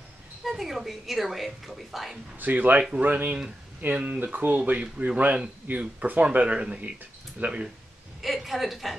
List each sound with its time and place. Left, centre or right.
0.5 s a woman's voice: centre
2.3 s speech: right
3.9 s speech: right
4.2 s speech: right
4.7 s speech: right
8.2 s a woman's voice: centre